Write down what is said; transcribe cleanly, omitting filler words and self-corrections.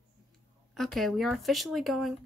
Okay, we are officially going.